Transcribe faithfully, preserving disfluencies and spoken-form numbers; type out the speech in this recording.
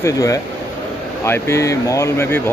से जो है आईपी मॉल में भी बहुत।